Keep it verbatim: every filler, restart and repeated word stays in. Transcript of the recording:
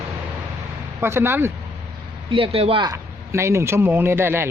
เพราะฉะนั้น เรียกได้ว่าในหนึ่งชั่วโมงนี้ได้แร่